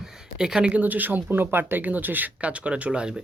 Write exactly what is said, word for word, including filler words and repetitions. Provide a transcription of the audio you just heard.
এখানে কিন্তু হচ্ছে সম্পূর্ণ পার্টটাই কিন্তু হচ্ছে কাজ করা চলে আসবে।